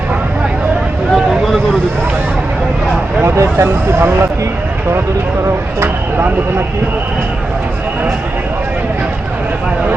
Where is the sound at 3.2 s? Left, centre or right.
Right.